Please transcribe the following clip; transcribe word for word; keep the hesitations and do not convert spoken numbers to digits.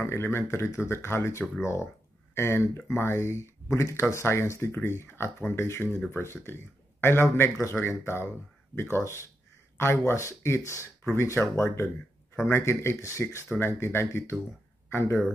Elementary to the College of Law and my political science degree at Foundation University. I love Negros Oriental because I was its provincial warden from nineteen eighty-six to nineteen ninety-two under